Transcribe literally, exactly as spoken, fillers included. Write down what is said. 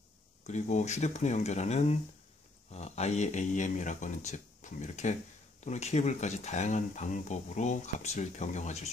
그리고 휴대폰에 연결하는 아이에이엠이라고 하는 제품, 이렇게 또는 케이블까지 다양한 방법으로 값을 변경하실 수.